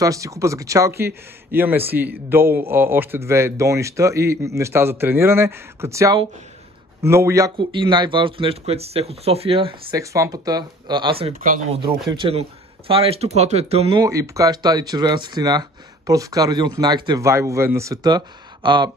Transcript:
Това ще си купа закачалки. Имаме си долу още две долнища и неща за трениране. Като цяло, много яко и най-важното нещо, което си взех от София, секс лампата. Аз съм ви показвал в друго клипче, но това нещо, когато е тъмно и покажеш тази червена светлина, просто вкарва един от най-яките вайбове на света.